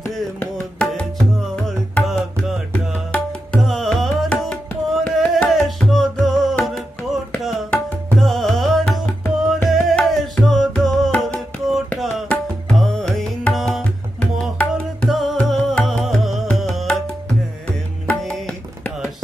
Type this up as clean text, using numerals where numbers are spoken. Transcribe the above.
মধ্যে ঝড়কা কাটা, তার উপরে সদর কোঠা, তার উপরে সদর কোঠা, আয়না মহল তার কেমনে।